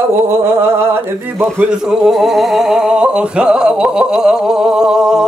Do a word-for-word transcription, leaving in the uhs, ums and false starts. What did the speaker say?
نبي بكل.